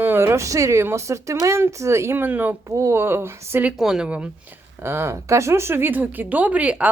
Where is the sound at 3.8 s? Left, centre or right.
Centre.